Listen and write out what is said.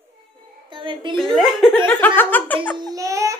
ତମେ ବିଲ୍ଲୁ, ବାବୁ ବିଲ୍ଲେ।